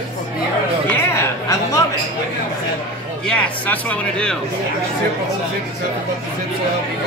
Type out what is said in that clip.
Yeah, I love it. Yes, that's what I want to do. Zip the whole zip, nothing but the zips will help you.